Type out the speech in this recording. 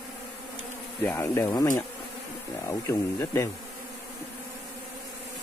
Đẻ cũng đều lắm anh ạ. Đẻ ấu trùng rất đều.